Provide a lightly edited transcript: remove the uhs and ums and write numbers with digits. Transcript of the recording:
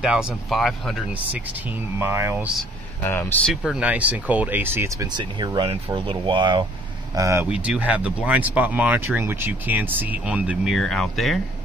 1,516 miles. Super nice and cold AC. It's been sitting here running for a little while. We do have the blind spot monitoring, which you can see on the mirror out there.